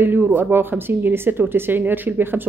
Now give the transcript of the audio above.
اليورو 54 جنيه 96 قرش، البيع.